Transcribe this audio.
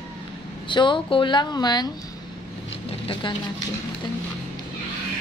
So, kulang man. Dagdagan natin.